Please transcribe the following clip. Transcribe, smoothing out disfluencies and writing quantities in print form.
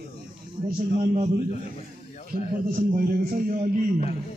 दर्शक महानुभावहरू, खेल प्रदर्शन भइरहेको छ। यो अलि।